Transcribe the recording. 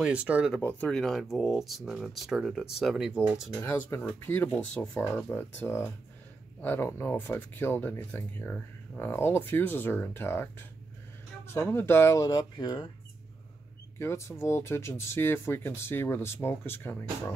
It started about 39 volts and then it started at 70 volts, and it has been repeatable so far, but I don't know if I've killed anything here. All the fuses are intact. So I'm going to dial it up here, give it some voltage, and see if we can see where the smoke is coming from.